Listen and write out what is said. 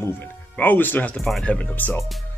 Moving. Raoul still has to find heaven himself.